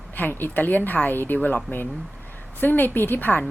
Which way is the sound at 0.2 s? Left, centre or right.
Left.